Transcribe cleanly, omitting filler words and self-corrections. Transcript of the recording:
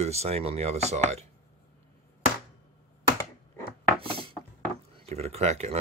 Do the same on the other side. Give it a crack and